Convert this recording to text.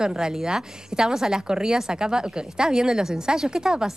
En realidad, estábamos a las corridas acá, estabas viendo los ensayos, ¿qué estaba pasando?